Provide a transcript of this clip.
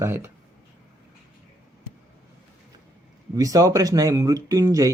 आहेत. 20वा प्रश्न आहे, मृत्युंजय.